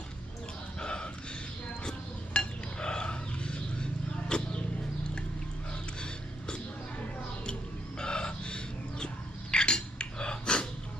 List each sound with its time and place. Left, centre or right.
0.8 s dog: left
1.8 s a sound: left
7.9 s chicken: left
9.5 s cutlery: left